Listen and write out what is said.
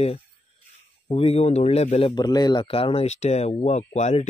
ಹೂವಿಗೆ ಒಂದು ಒಳ್ಳೆ ಬೆಲೆ ಬರಲೇ ಇಲ್ಲ. ಕಾರಣ ಇಷ್ಟೇ, ಹೂವು ಕ್ವಾಲಿಟಿ.